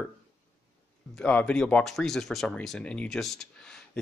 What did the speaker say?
video box freezes for some reason and it